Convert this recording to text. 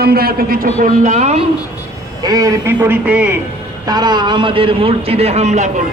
আমরা এত কিছু করলাম, এর বিপরীতে তারা আমাদের মসজিদে হামলা করছে।